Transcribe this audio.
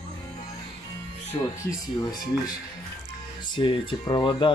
Все окислилось, видишь, все эти провода.